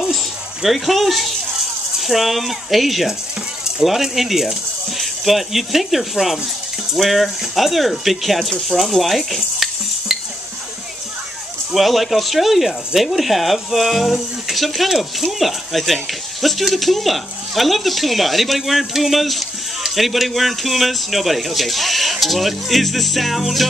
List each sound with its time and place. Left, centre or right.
0.1 s a sound: centre
2.0 s speech: centre
11.7 s speech: centre